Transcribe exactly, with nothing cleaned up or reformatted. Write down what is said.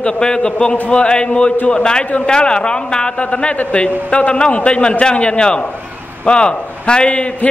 ក៏ពេលកំពុងធ្វើអីមួយជួដៃ ជួនកាលអារម្មណ៍ដើរទៅទៅនេះទៅតិច ទៅទៅនោះបន្តិច មិនអញ្ចឹងញាតិញោម? បាទ ហើយ។